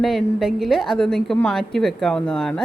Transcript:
ഉണ്ടെങ്കിൽ അത് നിങ്ങൾക്ക് മാറ്റി വെക്കാവുന്നതാണ്.